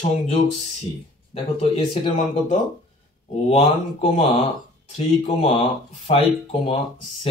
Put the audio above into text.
সংযোগ সি। দেখো তো এ সেটের মান কত? 1, 3, 5, 7।